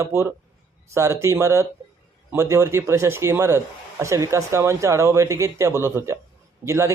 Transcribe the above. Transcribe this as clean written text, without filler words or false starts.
सारथी इमारत, मध्यवर्ती प्रशासकीय इमारत अशा विकास कामांच्या आढावा बैठकीत त्या बोलत होत्या. जिल्हाधिकारी.